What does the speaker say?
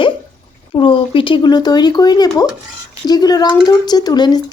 পুরো পিঠেগুলো তৈরি করে নেব। যেগুলো রং ধরছে তুলে নিচ্ছি।